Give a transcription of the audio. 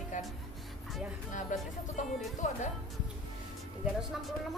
Kan? Ya. Nah, berarti satu tahun itu ada 366.